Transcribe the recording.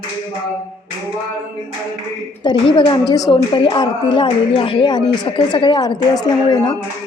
तर ही बघा, आमची सोनपरी आरतीला आलेली आहे आणि सकाळी सकाळी आरती असल्यामुळे ना.